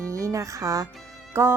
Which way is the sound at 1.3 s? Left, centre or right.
Right.